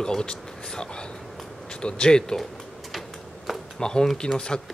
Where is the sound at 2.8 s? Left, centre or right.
Centre.